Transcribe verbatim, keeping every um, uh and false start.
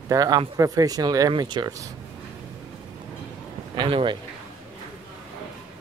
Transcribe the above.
They're unprofessional amateurs. Anyway.